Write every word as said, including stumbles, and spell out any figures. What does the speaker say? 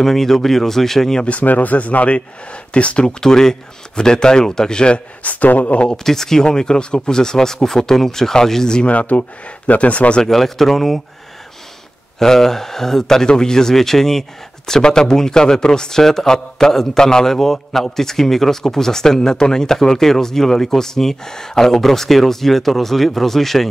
Mít dobrý rozlišení, aby jsme rozeznali ty struktury v detailu. Takže z toho optického mikroskopu ze svazku fotonů přecházíme na, tu, na ten svazek elektronů. Tady to vidíte zvětšení, třeba ta buňka ve prostřed a ta, ta nalevo na optickém mikroskopu, zase ten, ne, to není tak velký rozdíl velikostní, ale obrovský rozdíl je to rozli, v rozlišení.